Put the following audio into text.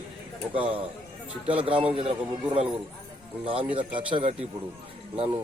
ఒక చిట్యాల గ్రామానికి చెందిన ఒక ముగ్గురు నలుగురు నా మీద కక్ష కట్టి ఇప్పుడు నన్ను.